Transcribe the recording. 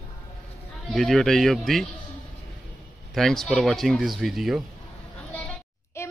ভিডিওটা এই অবধি। Thanks for watching this video.